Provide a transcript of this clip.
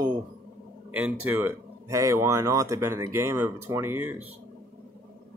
Into it. Hey, why not? They've been in the game over 20 years.